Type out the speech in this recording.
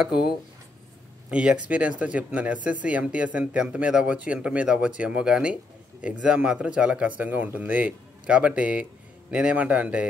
నాకు ఈ ఎక్స్పీరియన్స్తో చెప్తున్నాను, ఎస్ఎస్సి ఎంటీఎస్ అని 10th మీద అవ్వచ్చు, ఇంటర్ మీద అవ్వచ్చు ఏమో కానీ ఎగ్జామ్ మాత్రం చాలా కష్టంగా ఉంటుంది. కాబట్టి నేనేమంటా అంటే